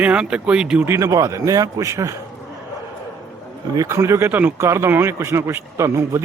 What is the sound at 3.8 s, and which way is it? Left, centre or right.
Speech, right.